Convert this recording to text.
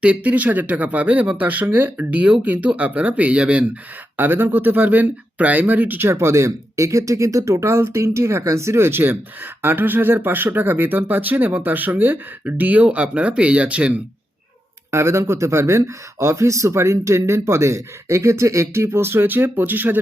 33,000 টাকা পাবেন এবং তার সঙ্গে ডিএও কিন্তু আপনারা পেয়ে যাবেন। আবেদন করতে পারবেন প্রাইমারি টিচার পদে। এক্ষেত্রে কিন্তু টোটাল তিনটি ভ্যাকান্সি রয়েছে। 28,500 টাকা বেতন পাচ্ছেন এবং তার সঙ্গে ডিএও আপনারা পেয়ে যাচ্ছেন। আবেদন করতে পারবেন অফিস সুপারিনটেন্ডেন্ট পদে। এক্ষেত্রে একটি পোস্ট রয়েছে, 25,000।